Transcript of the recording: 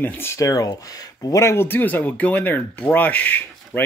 And sterile. But what I will do is I will go in there and brush, right?